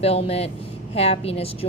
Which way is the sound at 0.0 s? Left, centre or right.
Left.